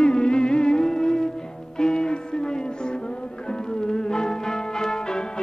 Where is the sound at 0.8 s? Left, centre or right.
Left.